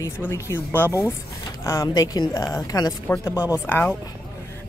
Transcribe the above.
These really cute bubbles. They can kind of squirt the bubbles out.